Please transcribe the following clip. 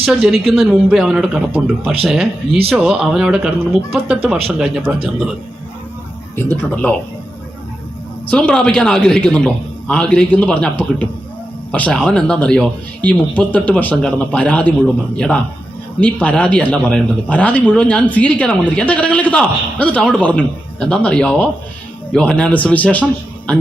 ഈശോ ജനിക്കുന്നതിന് മുമ്പേ അവനോട് കിടപ്പുണ്ട്. പക്ഷേ ഈശോ അവനവിടെ കിടന്നത് 38 വർഷം കഴിഞ്ഞപ്പോഴാണ് ചെന്നത്. എന്നിട്ടുണ്ടല്ലോ, സുഖം പ്രാപിക്കാൻ ആഗ്രഹിക്കുന്നുണ്ടോ? ആഗ്രഹിക്കുന്നു പറഞ്ഞാൽ അപ്പം കിട്ടും. പക്ഷെ അവൻ എന്താണെന്നറിയോ, ഈ 38 വർഷം കിടന്ന പരാതി മുഴുവൻ പറഞ്ഞു. എടാ, നീ പരാതിയല്ല പറയേണ്ടത്, പരാതി മുഴുവൻ ഞാൻ സ്വീകരിക്കാനാണ് വന്നിരിക്കുക, എന്റെ കരങ്ങളിലേക്ക് താ. എന്നിട്ട് അവനോട് പറഞ്ഞു. എന്താണെന്നറിയാവോ? യോഹന്നാന്റെ സുവിശേഷം.